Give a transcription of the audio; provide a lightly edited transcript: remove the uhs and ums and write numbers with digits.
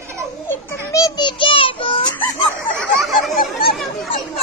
Hitam.